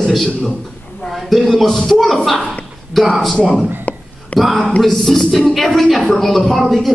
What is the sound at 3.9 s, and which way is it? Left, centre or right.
Whispering, left.